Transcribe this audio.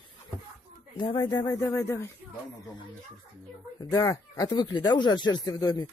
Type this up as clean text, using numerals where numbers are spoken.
Давай, давай, давай, давай. Давно дома у меня шерсти не было. Да, отвыкли, да, уже от шерсти в доме?